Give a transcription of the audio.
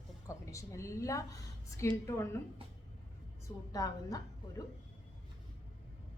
Combination. എല്ലാ skin ടോണിനും സൂട്ടാവുന്ന ഒരു.